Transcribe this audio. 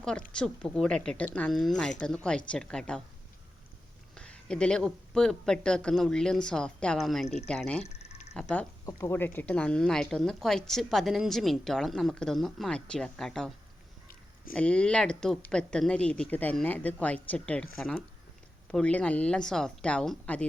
കുറച്ച് ഉപ്പ് കൂടെ ഇട്ടിട്ട് നന്നായിട്ടൊന്ന് കുഴച്ചെടുക്കാം കേട്ടോ. ഇതിൽ ഉപ്പ് ഇപ്പിട്ട് വെക്കുന്ന ഉള്ളി ഒന്ന് സോഫ്റ്റ് ആവാൻ വേണ്ടിയിട്ടാണ്. അപ്പോൾ ഉപ്പ് കൂടെ ഇട്ടിട്ട് നന്നായിട്ടൊന്ന് കുഴച്ച് 15 മിനിറ്റോളം നമുക്കിതൊന്ന് മാറ്റി വെക്കാം കേട്ടോ. എല്ലായിടത്തും ഉപ്പ് എത്തുന്ന രീതിക്ക് തന്നെ ഇത് കുഴച്ചിട്ടെടുക്കണം. ഉള്ളി നല്ല സോഫ്റ്റാവും. അതിൽ.